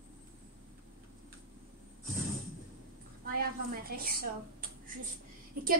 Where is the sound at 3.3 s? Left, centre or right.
Right.